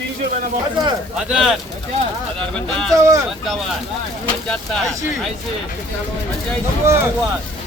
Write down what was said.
1000, 1000, 55, 55, 75, 80, 85, 90.